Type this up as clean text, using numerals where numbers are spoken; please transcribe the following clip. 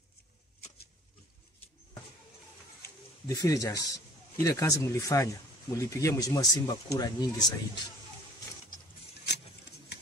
The villagers, ile kazi mlifanya, mlipigia Mheshimiwa Simba kura nyingi zaidi.